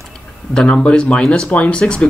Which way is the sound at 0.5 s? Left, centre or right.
Centre.